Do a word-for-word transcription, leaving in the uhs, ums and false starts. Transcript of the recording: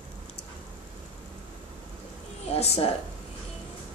Yes, sir.